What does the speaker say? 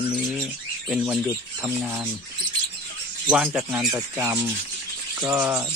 นี้เป็นวันหยุดทำงาน ว่างจากงานประจำ ก็